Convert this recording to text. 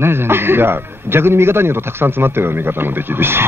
ね、全然。いや、逆に見方によるとたくさん詰まってるような見方もできるし。